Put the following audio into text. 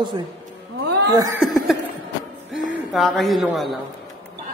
Eh. Nakakahilo nga lang.